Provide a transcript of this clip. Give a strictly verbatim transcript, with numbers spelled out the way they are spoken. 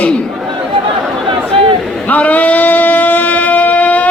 নারে।